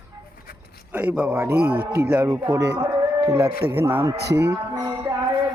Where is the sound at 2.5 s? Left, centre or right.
Right.